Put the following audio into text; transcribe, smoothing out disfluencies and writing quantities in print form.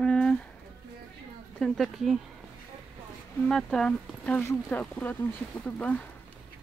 Ten taki mata, ta żółta akurat mi się podoba.